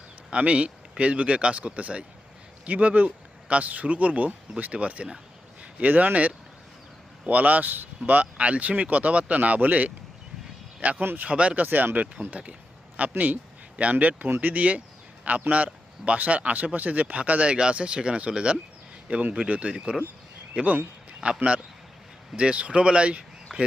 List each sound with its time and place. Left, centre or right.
0.3 s speech: right
7.3 s speech: right
11.6 s speech: right
12.1 s a man's voice: right
17.5 s speech: right
19.1 s speech: right
19.5 s speech: right
23.5 s a sound: centre